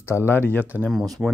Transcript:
Instalar y ya tenemos.